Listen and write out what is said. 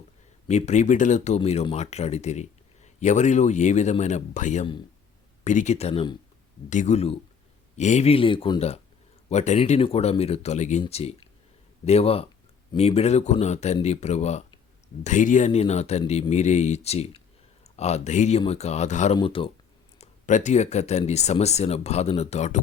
మీ ప్రియబిడ్డలతో మీరు మాట్లాడితిరి. ఎవరిలో ఏ విధమైన భయం, పిరికితనం, దిగులు ఏవీ లేకుండా వాటన్నిటిని కూడా మీరు తొలగించి, దేవా, మీ బిడ్డలకు నా తండ్రి ప్రభా ధైర్యాన్ని నా తండ్రి మీరే ఇచ్చి, ఆ ధైర్యం యొక్క ఆధారముతో ప్రతి ఒక్క తండ్రి సమస్యను, బాధను దాటు.